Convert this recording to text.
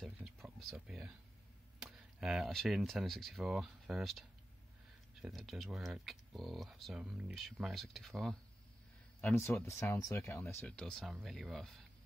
So we can just prop this up here. I'll show you Nintendo 64 first. Show that does work. We'll have some New Super Mario 64. I haven't sorted the sound circuit on this, so it does sound really rough.